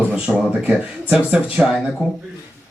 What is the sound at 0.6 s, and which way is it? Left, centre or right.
Speech, centre.